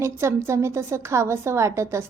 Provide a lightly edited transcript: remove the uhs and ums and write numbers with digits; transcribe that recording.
आणि चमचमीत असं खावंसं वाटत असतं.